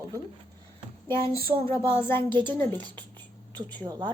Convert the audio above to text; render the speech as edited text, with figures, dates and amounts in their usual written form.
Oldum. Yani sonra bazen gece nöbeti tutuyorlar.